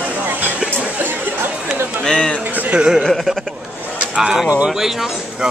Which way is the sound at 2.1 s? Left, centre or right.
Left.